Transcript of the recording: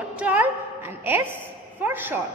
Tall and S for short.